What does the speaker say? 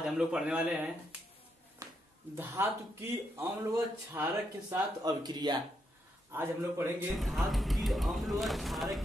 आज हम लोग पढ़ने वाले हैं धातु की अम्ल व क्षारक के साथ अभिक्रिया। आज हम लोग पढ़ेंगे धातु की अम्ल व क्षारक।